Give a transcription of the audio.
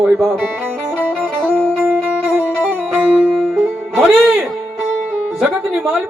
હોય બાપ. મળી જગતની માલ.